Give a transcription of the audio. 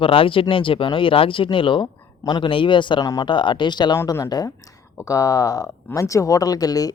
రాగి చట్నీ అని చెప్పాను. ఈ రాగి చట్నీలో మనకు నెయ్యి వేస్తారనమాట. ఆ టేస్ట్ ఎలా ఉంటుందంటే ఒక మంచి హోటల్కి వెళ్ళి.